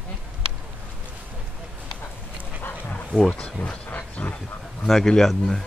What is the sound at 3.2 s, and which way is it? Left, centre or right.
Speech, centre.